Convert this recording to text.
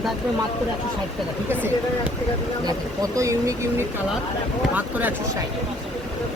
থাকবে মাত্র 160 টাকা, ঠিক আছে? দেখেন কত unique unique colour, মাত্র 160।